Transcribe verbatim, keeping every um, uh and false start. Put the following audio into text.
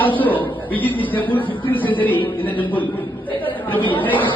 Also visit this temple fifteenth century in the temple. Temple.